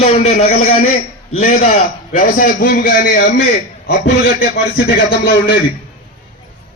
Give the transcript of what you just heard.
ఉండే నగలు కానీ లేదా వ్యవసాయ భూమి కానీ అమ్మి అప్పులు కట్టే పరిస్థితి గతంలో ఉండేది.